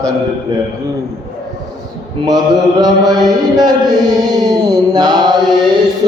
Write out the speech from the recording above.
తండ్రి ప్రేమ. మధురమైనది నా యేసు.